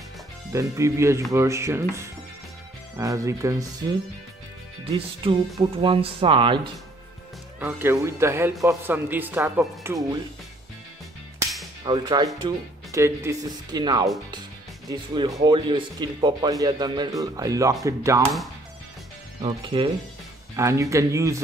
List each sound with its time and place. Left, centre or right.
0.5 s speech: centre
4.9 s speech: right
11.8 s speech: centre
19.4 s speech: centre